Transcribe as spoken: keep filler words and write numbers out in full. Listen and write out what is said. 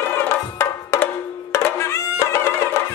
(no speech)